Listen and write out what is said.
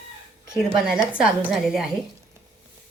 खीर बनायला चालू झालेली आहे.